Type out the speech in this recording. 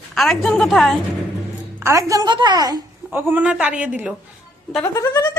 আরেকজন কোথায়? আরেকজন কোথায়? ওকে মনে হয় তাড়িয়ে দিল। দাঁড়া দাঁড়া দাঁড়া।